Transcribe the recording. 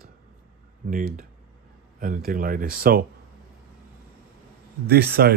need anything like this. So this side